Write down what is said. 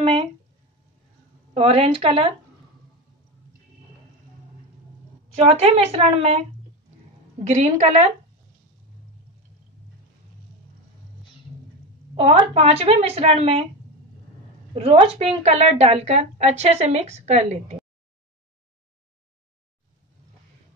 में orange colour, चौथे मिश्रण में ग्रीन कलर और पांचवें मिश्रण में रोज पिंक कलर डालकर अच्छे से मिक्स कर लेते हैं।